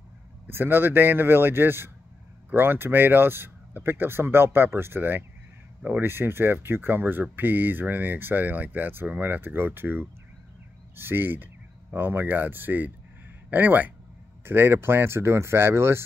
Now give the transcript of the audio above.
It's another day in the villages, growing tomatoes. I picked up some bell peppers today. Nobody seems to have cucumbers or peas or anything exciting like that, so we might have to go to seed. Oh my God, seed. Anyway, today the plants are doing fabulous.